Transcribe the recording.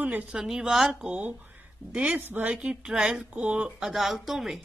ने शनिवार को देश भर की ट्रायल को अदालतों में।